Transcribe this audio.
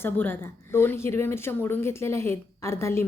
बुरादा. 2 हिरव्या मिरच्या मोडून घेतलेल्या आहेत, अर्धा लिंबू.